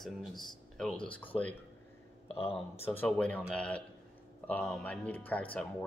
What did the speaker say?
And it'll just click. So I'm still waiting on that. I need to practice that more.